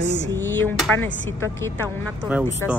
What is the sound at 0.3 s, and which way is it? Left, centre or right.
Speech, centre.